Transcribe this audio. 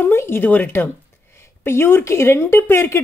இது ஒரு டேர்ம். இப்போ இவருக்கு ரெண்டு பேருக்கு.